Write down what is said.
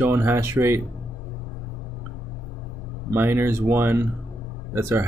Shown hash rate, miners 1, that's our